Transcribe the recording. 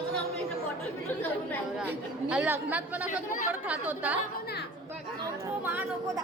हा लग्नात पण असं फुकट खात होता. नको मा, नको.